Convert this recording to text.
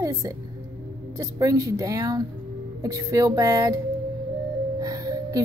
What is it? Just brings you down, makes you feel bad, gives